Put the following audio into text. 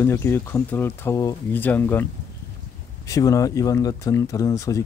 번역기, 컨트롤 타워, 위장관, 피부나 입안 같은 다른 소식.